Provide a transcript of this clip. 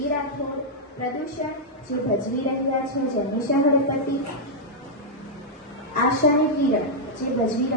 રાઠોડ, પ્રદૂષણ જે ભજવી રહ્યા છે જૈનિશા હળપતિ, આશાની કિરણ જે ભજવી.